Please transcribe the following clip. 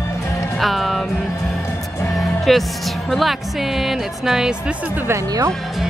Just relaxing, it's nice. This is the venue.